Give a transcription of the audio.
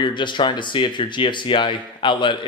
You're just trying to see if your GFCI outlet